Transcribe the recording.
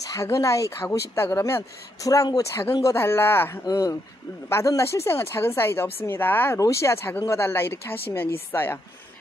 작은 아이 가고 싶다 그러면 두랑고 작은 거 달라. 마돈나 실생은 작은 사이즈 없습니다. 로시아 작은 거 달라 이렇게 하시면 있어요.